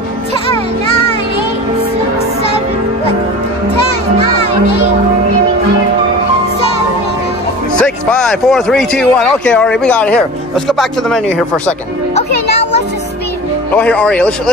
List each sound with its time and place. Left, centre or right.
0.3 s music: centre
7.8 s speech: centre
13.7 s speech: centre